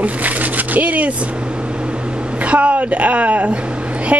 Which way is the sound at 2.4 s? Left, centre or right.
Right.